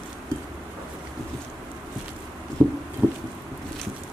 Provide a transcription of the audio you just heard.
(no speech)